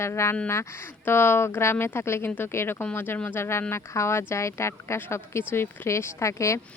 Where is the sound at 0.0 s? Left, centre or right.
Left.